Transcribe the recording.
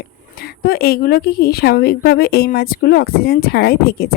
তো এইগুলোকে কি স্বাভাবিকভাবে এই মাছগুলো অক্সিজেন ছাড়াই থেকে যায়।